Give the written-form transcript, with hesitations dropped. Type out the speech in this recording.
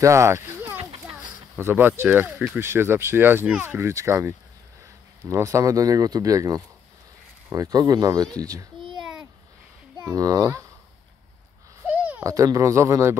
Tak. No zobaczcie, jak Fikuś się zaprzyjaźnił z króliczkami. No, same do niego tu biegną. Oj, kogut nawet idzie. No. A ten brązowy najbardziej.